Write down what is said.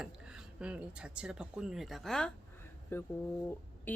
이 자체를 벚꽃류에다가, 그리고 이